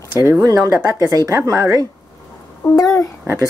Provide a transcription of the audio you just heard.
Savez-vous le nombre de pattes que ça y prend pour manger? Deux. En plus.